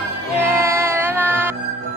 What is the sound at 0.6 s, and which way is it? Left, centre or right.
Music, centre.